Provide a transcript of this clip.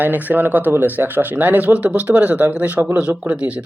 9x এর মানে কত বলেছে? 180। 9x বলতে বুঝতে পেরেছো তো? আমি কিন্তু সবগুলো যোগ করে দিয়েছি।